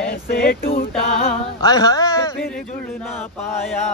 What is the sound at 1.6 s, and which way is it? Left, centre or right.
Speech, centre.